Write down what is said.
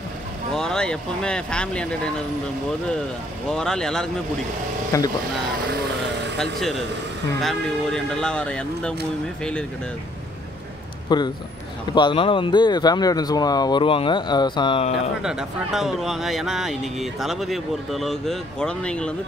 ஓவராலாக எப்போவுமே ஃபேமிலி என்டர்டெய்னர்ன்ற போது ஓவரால் எல்லாருக்குமே பிடிக்கும். கண்டிப்பாக. ஏன்னா நம்மளோட கல்ச்சர் அது. ஃபேமிலி ஓரியன்டெல்லாம் வர எந்த மூவியுமே ஃபெயிலியர் கிடையாது. புரியுது சார். இப்போ அதனால வந்து ஃபேமிலி ஆடியன்ஸ் வருவாங்க. டெஃபினட்டாக வருவாங்க. ஏன்னா இன்றைக்கி தளபதியை பொறுத்த அளவுக்கு குழந்தைங்கள்லேருந்து.